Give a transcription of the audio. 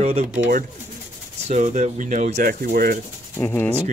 The board so that we know exactly where the screen.